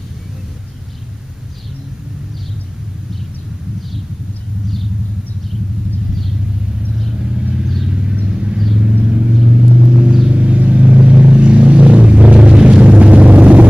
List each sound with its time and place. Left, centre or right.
7.8 s vehicle: centre
8.5 s vehicle: centre
9.0 s vehicle: centre
12.8 s a sound: right